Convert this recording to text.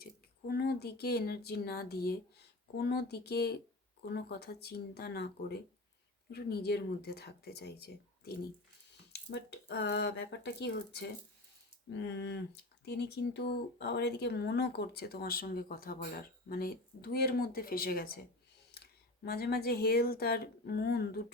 কোনো দিকে এনার্জি না দিয়ে, কোনো দিকে কোনো কথা চিন্তা না করে একটু নিজের মধ্যে থাকতে চাইছে তিনি। বাট ব্যাপারটা কি হচ্ছে, তিনি কিন্তু আবার এদিকে মনও করছে তোমার সঙ্গে কথা বলার, মানে দুইয়ের মধ্যে ফেসে গেছে। মাঝে মাঝে হেলথ আর মন দুটো।